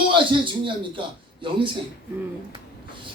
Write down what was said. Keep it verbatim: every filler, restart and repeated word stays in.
뭐가 제일 중요합니까? 영생. 음.